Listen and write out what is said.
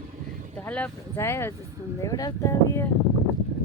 તો હાલો આપણે જાય, અજસને લેવડાવતા આવીએ.